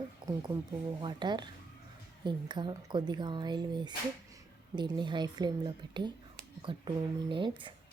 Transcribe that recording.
కుంకుమ పువ్వు వాటర్, ఇంకా కొద్దిగా ఆయిల్ వేసి దీన్ని హై ఫ్లేమ్లో పెట్టి ఒక 2 మినిట్స్.